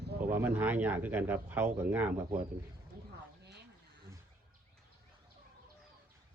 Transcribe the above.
เพราะว่ามันหายากคือกันครับเขาก็งามครับพวกตัวนี้ มันเฒ่าแห้งนะ